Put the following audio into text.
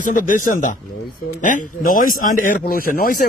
ഉദ്ദേശം എന്താ? Noise and air pollution. Noise.